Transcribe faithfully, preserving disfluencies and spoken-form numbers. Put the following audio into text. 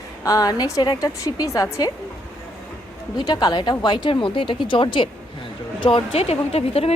Next এটা একটা three piece আছে, দুইটা কালার। এটা হোয়াইটের মধ্যে, এটা কি জর্জেট? হ্যাঁ, জর্জেট এবং এটা ভিতরে।